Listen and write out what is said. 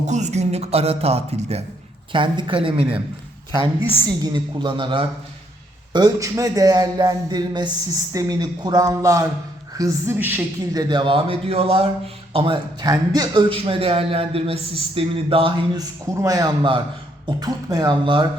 9 günlük ara tatilde kendi kalemini, kendi silgini kullanarak ölçme değerlendirme sistemini kuranlar hızlı bir şekilde devam ediyorlar. Ama kendi ölçme değerlendirme sistemini daha henüz kurmayanlar, oturtmayanlar.